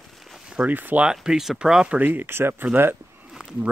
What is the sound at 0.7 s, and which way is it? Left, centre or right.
Speech, right.